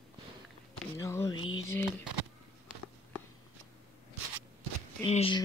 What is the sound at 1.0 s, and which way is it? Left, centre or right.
Speech, centre.